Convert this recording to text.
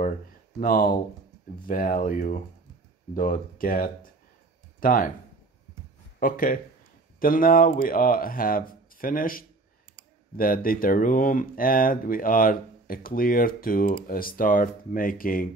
Null value dot get time. Okay, till now we have finished the data room and we are clear to start making.